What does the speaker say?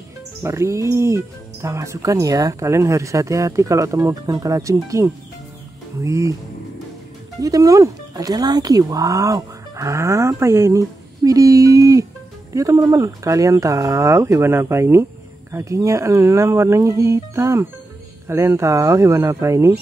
Mari kita masukkan ya. Kalian harus hati-hati kalau temu dengan kalajengking. Wih. Ini teman-teman, ada lagi. Wow, apa ya ini? Widih. Dia teman-teman, kalian tahu hewan apa ini? Kakinya 6, warnanya hitam. Kalian tahu hewan apa ini?